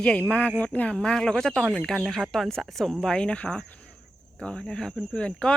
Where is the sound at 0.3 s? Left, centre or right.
Left.